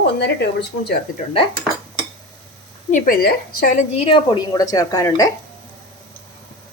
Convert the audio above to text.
1.5 table spoon ചേർത്തിട്ടുണ്ട്. ഇനിയിപ്പോൾ ഇതിൽ ശകലം ജീരകപ്പൊടിയും കൂടെ ചേർക്കാനുണ്ട്.